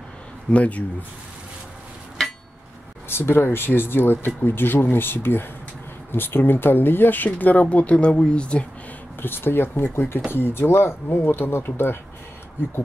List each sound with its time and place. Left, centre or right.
0.5 s speech: left
3.1 s speech: left
9.2 s speech: left